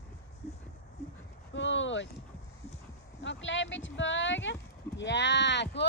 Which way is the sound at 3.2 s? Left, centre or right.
Left.